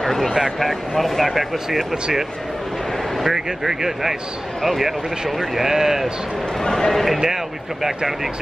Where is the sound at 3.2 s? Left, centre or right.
Centre.